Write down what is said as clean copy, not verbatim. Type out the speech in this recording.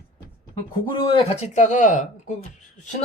고구려에 같이 있다가 그 신라.